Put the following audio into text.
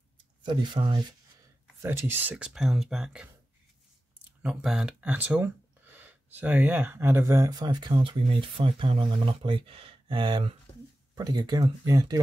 35, £36 back. Not bad at all. So yeah, out of 5 cards, we made £5 on the Monopoly. Pretty good going. Yeah, do.